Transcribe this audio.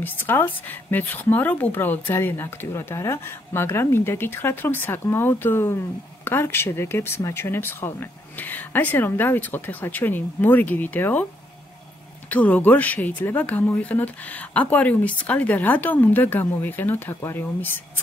წყალს მეც ვხმარობ, უბრალოდ ძალიან აქტიურად არა, მაგრამ მინდა გითხრათ, რომ საკმაოდ კარგ შედეგებს მაჩვენებს ხოლმე. აი ესე რომ დავიწყოთ ახლა ჩვენი მორიგი ვიდეო, თუ როგორ შეიძლება გამოვიყენოთ აკვარიუმის წყალი და რატომ უნდა გამოვიყენოთ აკვარიუმის.